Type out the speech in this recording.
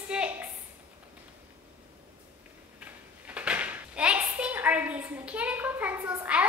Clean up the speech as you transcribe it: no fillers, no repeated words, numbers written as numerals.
Sticks. The next thing are these mechanical pencils. I